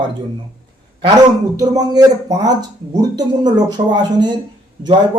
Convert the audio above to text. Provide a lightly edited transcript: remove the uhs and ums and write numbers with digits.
জন্য। কারণ উত্তরবঙ্গের 5 গুরুত্বপূর্ণ লোকসভা আসনের জয়।